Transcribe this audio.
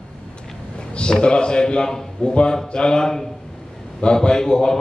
Setelah saya bilang bubar, jalan, Bapak Ibu hormat.